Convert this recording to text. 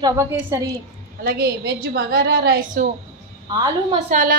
రవ్వ కేసరి, అలాగే veg bagara rice, ఆలు మసాలా.